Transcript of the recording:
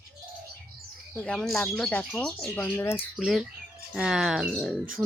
তো কেমন লাগলো দেখো এই গন্ধরাজ ফুলের।